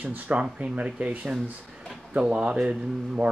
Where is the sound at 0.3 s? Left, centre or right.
Right.